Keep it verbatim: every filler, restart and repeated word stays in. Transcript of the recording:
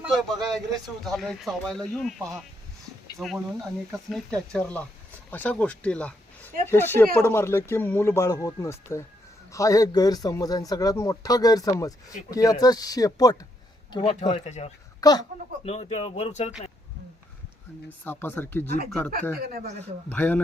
तोय बघा, ॲग्रेसिव्ह झालोय चावायला. येऊन पहा जवळून आणि एका स्नेक कॅचरला अशा गोष्टीला हे शेपट मारलं की मूल बाळ होत नसतंय. हा एक गैरसमज आहे आणि सगळ्यात मोठा गैरसमज की याचं शेपट किंवा ठेवाय त्याच्यावर. का नो, ते वर उचलत नाही. आणि सापासारखी जीभ काढतंय, भयानक.